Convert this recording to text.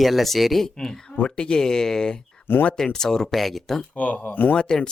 ಎಲ್ಲ ಸೇರಿ ಒಟ್ಟಿಗೆ 38,000 ರೂಪಾಯಿ ಆಗಿತ್ತು. 38.